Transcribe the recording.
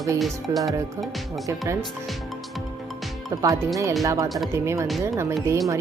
யூஸ்ஃபுல்லாக இருக்கும். Okay friends, இப்போ பார்த்தீங்கன்னா எல்லா பாத்திரத்தையுமே வந்து நம்ம இதே மாதிரி.